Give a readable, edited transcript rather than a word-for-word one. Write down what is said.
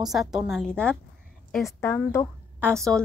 Tonalidad estando a sol.